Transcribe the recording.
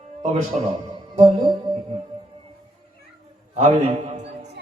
তবে শোনো। বলো। আমি।